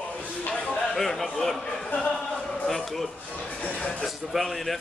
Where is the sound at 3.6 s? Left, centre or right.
Left.